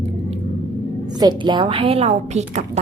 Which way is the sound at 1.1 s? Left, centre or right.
Centre.